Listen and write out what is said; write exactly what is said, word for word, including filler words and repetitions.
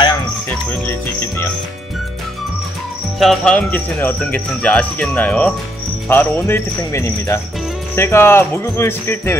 다양하게 보여드릴 수 있겠네요. 자, 다음 개체는 어떤 개체인지 아시겠나요? 바로 오네이트 팩맨입니다. 제가 목욕을 시킬 때